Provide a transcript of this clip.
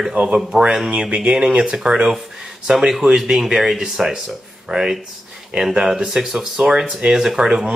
Of a brand new beginning. It's a card of somebody who is being very decisive, right? And the Six of Swords is a card of